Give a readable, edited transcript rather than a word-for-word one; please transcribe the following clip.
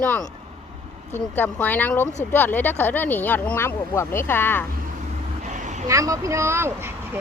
น้อง กินกับหอยนางรมสุดยอดเลยเด้อค่ะเด้อนี่ยอดงามๆอวบๆเลยค่ะ งามบ่พี่น้อง